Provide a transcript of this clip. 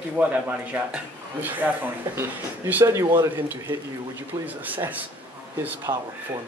He was that body shot. Definitely. You said you wanted him to hit you. Would you please assess his power for me?